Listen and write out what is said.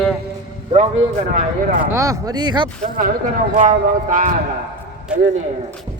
หลวงพี่ก็หน่อยนี่ดอก สวัสดีครับ สมัยก็หลวงพ่อหลวงตาล่ะ อายุนี่